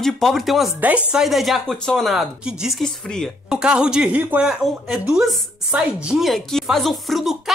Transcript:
De pobre tem umas 10 saídas de ar-condicionado, que diz que esfria. O carro de rico é duas saidinhas que faz um frio do c...